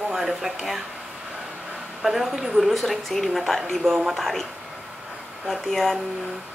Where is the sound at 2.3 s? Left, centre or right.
Centre.